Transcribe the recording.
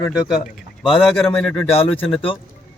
ఒక బాధాకరమైనటువంటి ఆలోచనతో.